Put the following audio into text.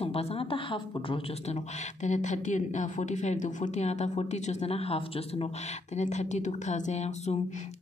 སོང་པ་སང་ང་ཏང་ཧཱཕ་པོ་ཌྲོ་ཅོས་ཏེ་ནོག། ཏེ་ནེ་30 45 དུག། 40 ང་ཏང་40 ཅོས་ཏེ་ན་ཧཱཕ་ཅོས་ཏེ་ནོག། ཏེ་ནེ་30 དུག་ཐ་ཟེ་ཡང་གསུམ།